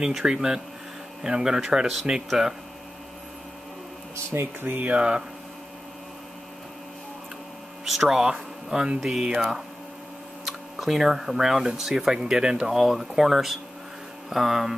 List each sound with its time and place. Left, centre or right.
0.0 s speech: centre
4.3 s speech: right
4.9 s hum: centre
7.8 s speech: centre
10.4 s speech: centre
12.7 s speech: centre